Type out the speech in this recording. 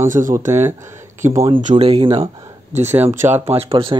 chances होते हैं कि बोन जुड़े ही ना, जिसे हम 4-5%